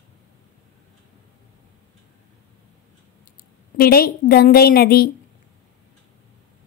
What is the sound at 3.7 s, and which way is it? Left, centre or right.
A woman's voice, left.